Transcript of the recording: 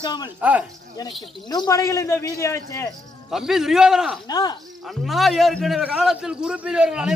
எனக்கு இன்னும் படைகள் இந்த வீதியாச்சு. தம்பி துரியோதனா, அண்ணா ஏற்கனவே காலத்தில் குரு பெரியவர்கள்.